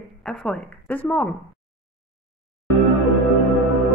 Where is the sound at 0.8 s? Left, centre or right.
Left.